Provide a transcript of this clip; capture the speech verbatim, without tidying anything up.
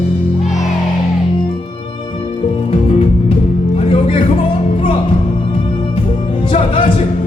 아니, 여기에 come on 들어와. 자, 다 같이.